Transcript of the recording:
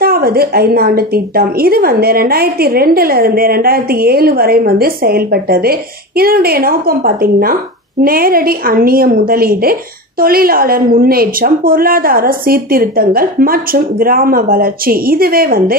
10வது ஐந்தாண்டு திட்டம். இது வந்து 2002ல இருந்து 2007 வரை வந்து செயல்பட்டது. இதனுடைய நோக்கம் பார்த்தீங்கன்னா நேரடி அந்நிய முதலீடு, தொழிலாளர் முன்னேற்றம், பொருளாதார சீர்திருத்தங்கள் மற்றும் கிராம வளர்ச்சி. இதுவே வந்து